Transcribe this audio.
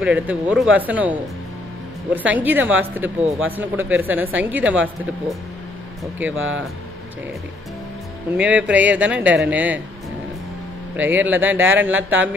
எடுத்து ஒரு வசனம், ஒரு சங்கீதம் வாசித்துட்டு போ. வசனம் கூட பெருசான சங்கீதம் வாசித்துட்டு போ. ஓகேவா? சரி. உண்மையாகவே ப்ரேயர் தானே டேரனு? ப்ரேயரில் தான் டேரன்லாம்.